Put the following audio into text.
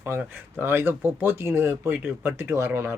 இதை போத்திக்கின்னு போயிட்டு படுத்துட்டு வரோம்.